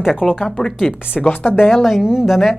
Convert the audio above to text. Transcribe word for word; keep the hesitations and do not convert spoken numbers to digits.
Quer colocar por quê? Porque você gosta dela ainda, né?